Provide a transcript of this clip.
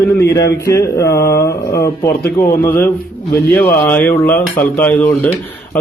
നീരാവിക്ക് പുറത്തേക്ക് പോകുന്നത് വലിയ വായുള്ള സ്ഥലത്തായതുകൊണ്ട്.